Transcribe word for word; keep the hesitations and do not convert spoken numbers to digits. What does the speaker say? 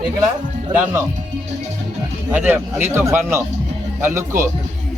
ఇక్కడ దాన్నం అదే నీతో ఫన్ను ఆ లుక్.